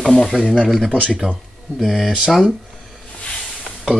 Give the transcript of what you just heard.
Cómo rellenar el depósito de sal. Con